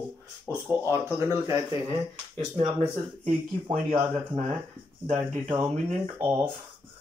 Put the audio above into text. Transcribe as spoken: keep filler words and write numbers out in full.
उसको ऑर्थोगोनल कहते हैं। इसमें आपने सिर्फ एक ही पॉइंट याद रखना है, that determinant of.